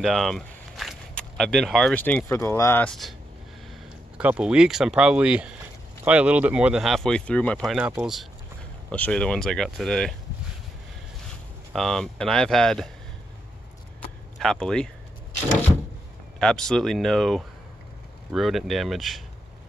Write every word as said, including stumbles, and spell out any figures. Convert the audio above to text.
Um, I've been harvesting for the last couple weeks. I'm probably, probably a little bit more than halfway through my pineapples. I'll show you the ones I got today. Um, and I've had, happily, absolutely no rodent damage.